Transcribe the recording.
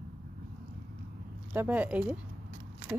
তবে এই যে।